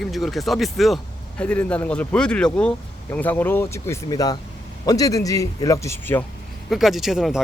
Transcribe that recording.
책임지고 이렇게 서비스 해드린다는 것을 보여드리려고 영상으로 찍고 있습니다. 언제든지 연락 주십시오. 끝까지 최선을 다.